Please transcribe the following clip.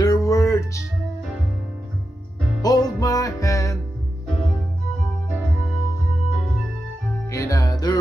Words, hold my hand. In other